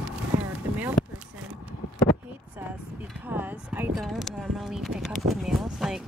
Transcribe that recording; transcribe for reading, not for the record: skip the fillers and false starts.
Or the mail person hates us because I don't normally pick up the mails. Like,